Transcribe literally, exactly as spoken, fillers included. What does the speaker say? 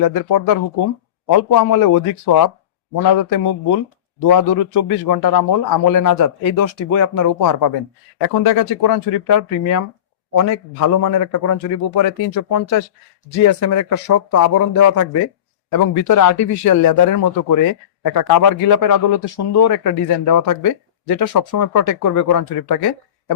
মহিলাদের পর্দার হুকুম, অল্প আমলে অধিক সোয়াব, মোনাজাতে মুকবুল, দোয়া দরুদ চব্বিশ ঘন্টার আমল, আমলে নাজাত, এই দশটি বই আপনারা উপহার পাবেন। এখন দেখাচ্ছি কোরআন শরীফটার প্রিমিয়াম, অনেক ভালো মানের একটা কোরআন শরীফ। উপরে তিনশো পঞ্চাশ জিএসএম এর একটা শক্ত আবরণ দেওয়া থাকবে এবং ভিতরে আর্টিফিশিয়াল লেদারের মতো করে একটা কাবার গিলাপের আদলতে সুন্দর একটা ডিজাইন দেওয়া থাকবে, যেটা সবসময় প্রোটেক্ট করবে কোরআন শরীফটাকে।